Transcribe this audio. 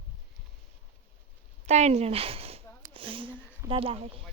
ત્રણ જણા દાદા હે.